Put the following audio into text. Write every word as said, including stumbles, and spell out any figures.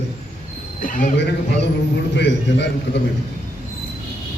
అలా పోయినాక పదవులు ఊడిపోయేది, తెల్లారి కథమైంది.